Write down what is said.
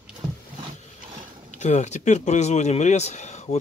Так, теперь производим рез. Вот.